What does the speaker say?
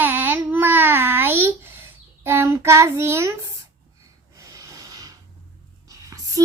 And my cousins.